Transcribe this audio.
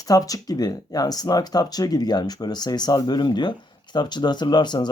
Kitapçık gibi, yani sınav kitapçığı gibi gelmiş, böyle sayısal bölüm diyor. Kitapçıda hatırlarsanız.